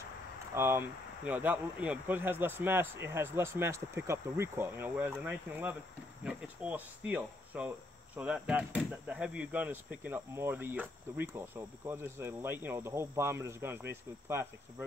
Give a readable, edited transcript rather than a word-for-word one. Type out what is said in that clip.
You know, that, you know, because it has less mass, it has less mass to pick up the recoil. You know, whereas the 1911, you know, it's all steel. So the heavier gun is picking up more of the recoil. So because this is a light, you know, the whole bottom of this gun is basically plastic. It's a very